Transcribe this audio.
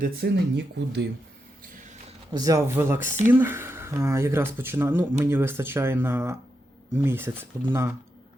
Медицини нікуди. Взяв Велаксін. Якраз починаю, ну, мені вистачає на місяць одна.